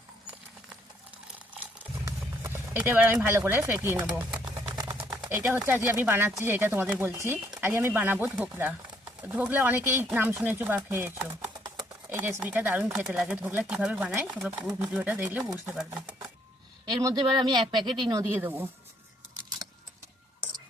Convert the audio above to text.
এটা এবার আমি ভালো করে ফেটিয়ে নেবো। এটা হচ্ছে আজকে আমি বানাচ্ছি, যেটা তোমাদের বলছি, আজকে আমি বানাবো ধোকলা। ধোকলা অনেকেই নাম শুনেছো বা খেয়েছো। এই রেসিপিটা দারুণ খেতে লাগে। ধোকলা কীভাবে বানাই তোমরা পুরো ভিডিওটা দেখলে বুঝতে পারবে। এর মধ্যে এবার আমি এক প্যাকেট ইনো দিয়ে দেবো।